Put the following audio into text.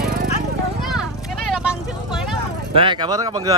Bằng chứng nhá. Cái này là bằng chứng mới nào. Đây, cảm ơn tất cả mọi người.